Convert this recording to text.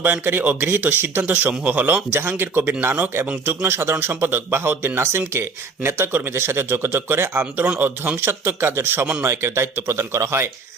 বাস্তবায়নকারী ও গৃহীত সিদ্ধান্তসমূহ হল: জাহাঙ্গীর কবির নানক এবং যুগ্ম সাধারণ সম্পাদক বাহাউদ্দিন নাসিমকে নেতাকর্মীদের সাথে যোগাযোগ করে আন্দোলন ও ধ্বংসাত্মক কাজের সমন্বয়কের দায়িত্ব প্রদান করা হয়।